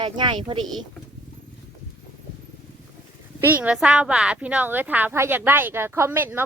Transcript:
ใหญ่พอดี ปิ้งละ20 บาท พี่น้องเอ้ย ถ้าใผอยากได้ก็คอมเมนต์มา